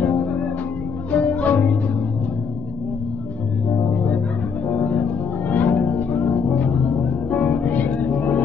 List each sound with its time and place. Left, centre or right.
0.0 s music: left
3.6 s music: left